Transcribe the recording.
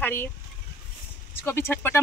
रही है, इसको भी छटपटा।